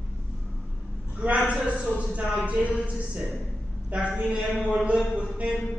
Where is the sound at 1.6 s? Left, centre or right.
Centre.